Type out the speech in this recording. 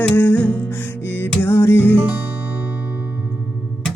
이별이.